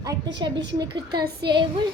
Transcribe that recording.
Arkadaşlar biz şimdi kırtasiyeye.